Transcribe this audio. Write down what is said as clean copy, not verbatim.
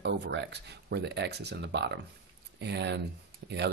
over x, where the x is in the bottom. And the other